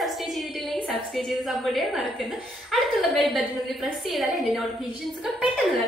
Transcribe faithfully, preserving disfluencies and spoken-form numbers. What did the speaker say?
Subscribe ചെയ്തിട്ടില്ലെങ്കിൽ subscribe ചെയ്ത് support ചെയ്യാൻ മറക്കരുത്. അടുത്തുള്ള ബെൽ ബട്ടൺ കൂടി പ്രസ് ചെയ്താൽ എന്റെ നോട്ടിഫിക്കേഷൻസ് ഒക്കെ പെട്ടെന്ന്.